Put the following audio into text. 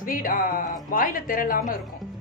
வாயில் திரளாமல் இருக்கும்.